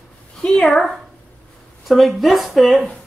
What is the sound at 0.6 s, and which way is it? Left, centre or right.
Speech, centre.